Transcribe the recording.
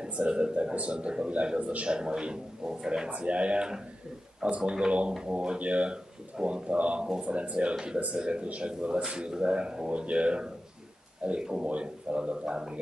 Szeretettel köszöntök a Világgazdaság mai konferenciáján. Azt gondolom, hogy itt pont a konferencia előtti beszélgetésekből leszűrve, hogy elég komoly feladat áll még.